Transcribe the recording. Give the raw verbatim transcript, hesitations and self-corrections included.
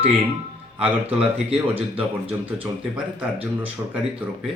Train Agartala থেকে অযোধ্যা পর্যন্ত চলতে পারে, তার জন্য সরকারি তরফে।